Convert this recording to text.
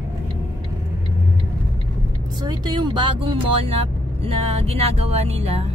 So ito yung bagong mall na ginagawa nila.